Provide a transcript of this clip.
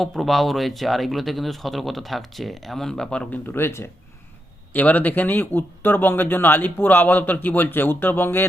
প্রবাহ রয়েছে, আর এগুলোতে কিন্তু সতর্কতা থাকছে, এমন ব্যাপারও কিন্তু রয়েছে। এবারে দেখে নিই উত্তরবঙ্গের জন্য আলিপুর আবহাওয়া দপ্তর কী বলছে। উত্তরবঙ্গে